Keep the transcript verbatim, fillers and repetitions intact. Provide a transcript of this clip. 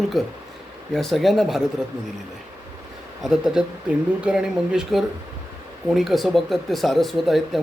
तेंडुलकर या सगळ्यांना भारतरत्न दिलेलं आहे. आता त्याच्यात तेंडुलकर आणि मंगेशकर कोणी कसं बघतात ते सारस्वत आहेत त्या.